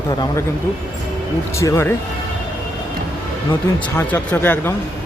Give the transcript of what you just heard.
আমরা কিন্তু উঠছি এবারে নতুন ঝাঁ চকচকে একদম।